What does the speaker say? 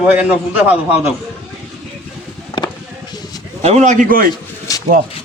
N ফুলতে ফাও ফাও দাও। এখন কি কই?